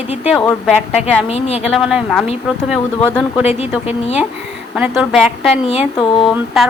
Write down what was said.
দিতে ওর ব্যাগটাকে আমি নিয়ে গেলাম, মানে আমি প্রথমে উদ্বোধন করে দিই তোকে নিয়ে, মানে তোর ব্যাগটা নিয়ে। তো তার।